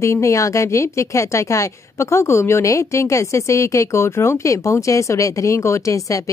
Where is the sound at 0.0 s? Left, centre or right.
Left.